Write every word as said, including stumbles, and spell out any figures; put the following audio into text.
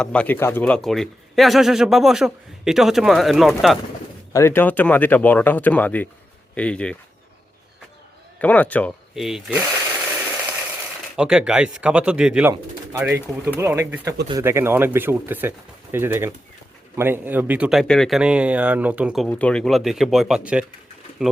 বাকি কাজগুলো করি। এই আসো আসো আসো বাবু আসো। এটা হচ্ছে নটটা, আর এটা হচ্ছে মাদিটা, বড়টা হচ্ছে মাদি। এই যে কেমন আছো? এই যে ওকে গাইস, খাবার তো দিয়ে দিলাম। আর এই কবুতরগুলো অনেক ডিস্টার্ব করতেছে, দেখেন অনেক বেশি উঠতেছে। এই যে দেখেন, মানে বিতু টাইপের এখানে নতুন কবুতর, এগুলো দেখে ভয় পাচ্ছে।